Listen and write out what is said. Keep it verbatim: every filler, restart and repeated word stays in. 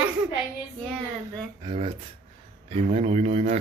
Yaradı. Evet. Eymen oyun oynar.